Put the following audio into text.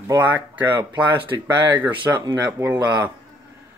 Black plastic bag or something that will